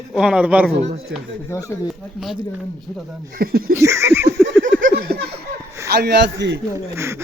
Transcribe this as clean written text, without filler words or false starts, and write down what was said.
ওখান আর পারবো। আমি আছি।